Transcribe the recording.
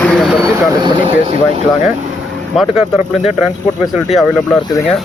நம்பருக்கு கான்டாக்ட் பண்ணி பேசி வாங்கிக்கலாங்க. மாட்டுக்கார் தரப்புலேருந்தே டிரான்ஸ்போர்ட் ஃபெசிலிட்டி அவைலபிளாக இருக்குதுங்க.